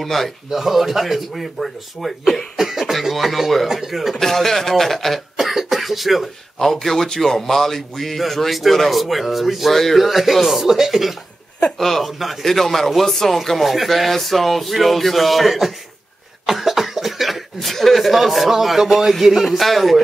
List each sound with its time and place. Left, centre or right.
0.0 s speech: centre
0.5 s speech: centre
2.5 s speech: centre
3.6 s speech: centre
4.1 s a man's voice: centre
5.4 s speech: centre
6.6 s a man's voice: centre
9.8 s a man's voice: centre
10.0 s speech: centre
11.8 s a man's voice: centre
12.1 s speech: centre
12.4 s speech: centre
16.4 s cough: centre
17.6 s speech: centre